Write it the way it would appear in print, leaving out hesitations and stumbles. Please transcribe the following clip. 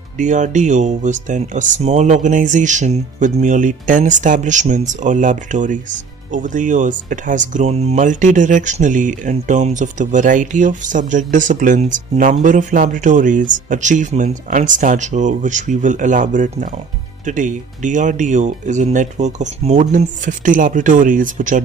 DRDO was then a small organization with merely 10 establishments or laboratories. Over the years, it has grown multidirectionally in terms of the variety of subject disciplines, number of laboratories, achievements and stature, which we will elaborate now. Today, DRDO is a network of more than 50 laboratories which are